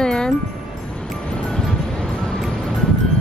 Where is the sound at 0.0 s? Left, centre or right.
Left.